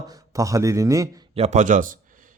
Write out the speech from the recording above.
tahlilini yapacağız.